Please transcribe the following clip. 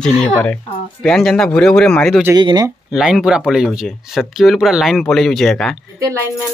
କିଛି ନି ହେଇପାରେ। ହଁ। ପେନ୍ ଯେନ୍ତା ଭୁରେ ଭୁରେ ମାରି ଦଉଛେ କି କିନି, ଲାଇନ୍ ପୁରା ପଲେଇ ଯାଉଛେ। ସେତ୍କି ବେଲୁ ପୁରା ଲାଇନ୍ ପଲେଇ ଯାଉଛେ ଏକା। ଯେତେ ଲାଇନ୍ ମ୍ୟାନ୍।